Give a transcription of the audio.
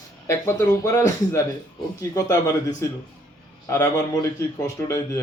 একমাত্র উপরওয়ালাই জানে ও কি কথা আমারে দিছিল আর আমার মনে কি কষ্টটাই দিয়ে।